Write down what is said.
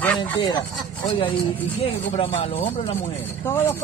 Buena entera. Oiga, ¿y quién es que compra más, los hombres o las mujeres? Todos.